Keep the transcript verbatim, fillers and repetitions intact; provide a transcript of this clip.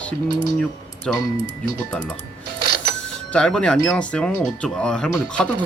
십육 점 육오 달러. 자, 할머니 안녕하세요. 어쩌 아, 할머니 카드도.